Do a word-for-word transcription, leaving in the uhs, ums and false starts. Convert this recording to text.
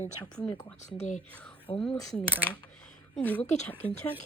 작품일 것 같은데 어묵습니다. 근데 이거 꽤 자, 괜찮게.